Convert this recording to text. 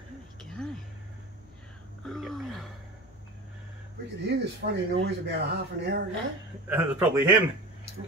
There we go. Oh. We could hear this funny noise about half an hour ago. That was probably him.